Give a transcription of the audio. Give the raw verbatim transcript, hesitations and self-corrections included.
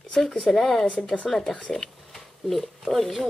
Sauf que celle-là, cette personne a percé. Mais oh les gens.